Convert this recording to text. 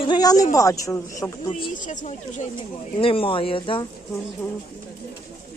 Ну, я не бачу, щоб тут Її зараз, мабуть, вже й немає. Немає, да? Угу.